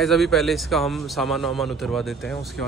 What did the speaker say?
अभी पहले इसका हम सामान वामान उतरवा देते हैं, उसके बाद।